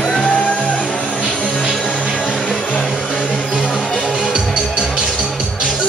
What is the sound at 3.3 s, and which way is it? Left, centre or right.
Music, centre.